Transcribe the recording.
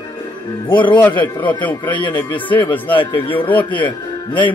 Ворожать проти України біси, ви знаєте, в Європі.